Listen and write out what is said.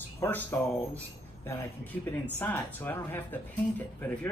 horse stalls that I can keep it inside, so I don't have to paint it. But if you're